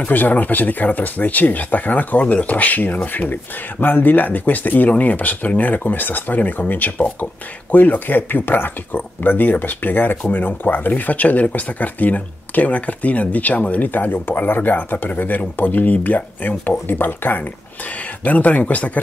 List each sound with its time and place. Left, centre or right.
0.0 s speech: left